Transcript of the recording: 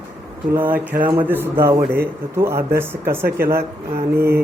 तुला खेळामध्ये सुद्धा आवड आहे, तर तू अभ्यास कसा केला आणि?